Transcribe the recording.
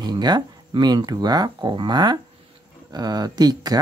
Hingga min 2,3.